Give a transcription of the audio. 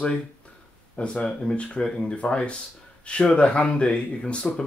As an image creating device. Sure, they're handy. You can slip them